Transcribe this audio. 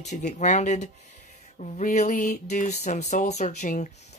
To get grounded, really do some soul searching.